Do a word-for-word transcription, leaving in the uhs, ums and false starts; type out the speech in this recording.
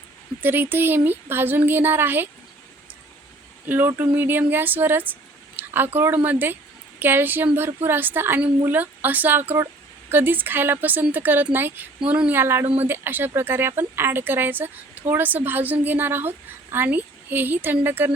तर इथं हे मी भाजून घेणार आहे low to medium गॅसवरच. अक्रोडमध्ये calcium भरपूर असतं आणि मुलं असं अक्रोड कधीच खायला पसंत करत नाही, म्हणून या लाडूमध्ये अशा प्रकारे आपण ॲड करायचं. थोडंसं भाजून घेणार आहोत आणि हेही थंड करण्यासाठी.